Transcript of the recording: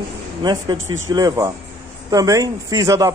né, fica difícil de levar. Também fiz a